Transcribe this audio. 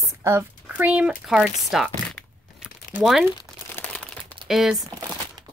Of cream cardstock. One is